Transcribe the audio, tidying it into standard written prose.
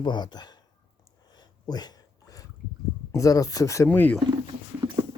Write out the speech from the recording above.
Багато. Ой. Зараз це все мию.